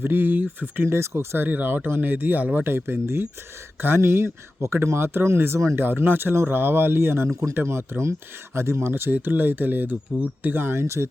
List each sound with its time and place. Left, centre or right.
0.0 s speech: right
0.9 s speech: right
1.5 s speech: right
2.6 s speech: right
10.1 s speech: right
10.5 s speech: right